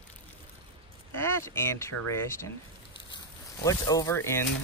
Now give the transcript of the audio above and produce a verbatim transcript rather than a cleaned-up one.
That's interesting. What's over in